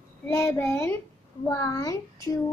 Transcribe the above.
11, 1, 2.